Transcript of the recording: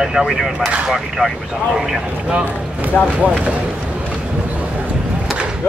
How we doing? My walkie-talkie was on the wrong channel. No, it's out of place.